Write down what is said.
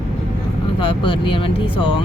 ถอยเปิดเรียนวันที่2